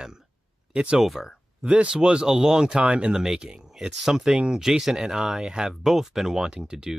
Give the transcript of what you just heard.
It's over. This was a long time in the making. It's something Jason and I have both been wanting to do.